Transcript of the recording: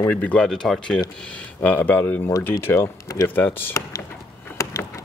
We'd be glad to talk to you about it in more detail if that's